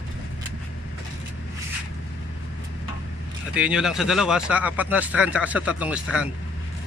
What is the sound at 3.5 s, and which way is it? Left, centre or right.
Speech, centre.